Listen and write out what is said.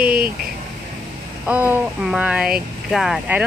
Oh my God. I don't.